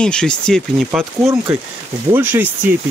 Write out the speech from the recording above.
Меньшей степени подкормкой, в большей степени.